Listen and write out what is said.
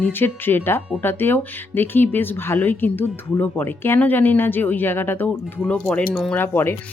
নিচের ট্রেটা, ওটাতেও দেখি বেশ ভালোই কিন্তু ধুলো পড়ে। কেন জানি না যে ওই জায়গাটাতেও ধুলো পড়ে, নোংরা পড়ে।